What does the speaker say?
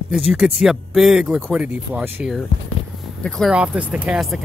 As you could see, a big liquidity flush here to clear off the stochastic.